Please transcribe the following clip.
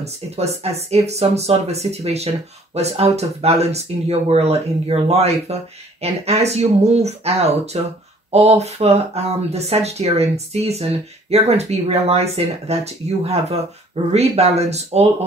It was as if some sort of a situation was out of balance in your world, in your life. And as you move out of the Sagittarian season, you're going to be realizing that you have rebalanced all